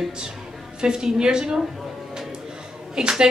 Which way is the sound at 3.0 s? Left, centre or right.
Centre.